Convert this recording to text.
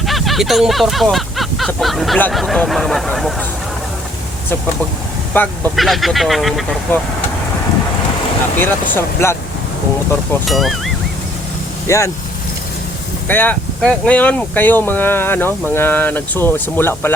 Itong motor ko, sa pag-vlog ko to mga kamoks. Sa pag-vlog ko to ang motor ko. Pira to sa vlog ng motor ko. So, yan. Kaya ngayon kayo mga ano, mga nagsimula pa.